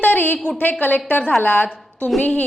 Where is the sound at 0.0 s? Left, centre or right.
Left.